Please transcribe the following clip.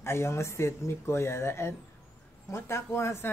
A jongen seti mi kon yere, en mi o taki wan sani.